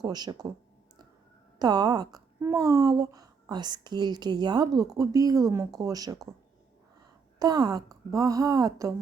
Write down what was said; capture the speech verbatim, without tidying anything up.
Кошику? Так, мало. А скільки яблук у білому кошику? Так, багато.